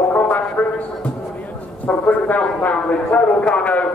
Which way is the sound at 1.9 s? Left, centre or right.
Left.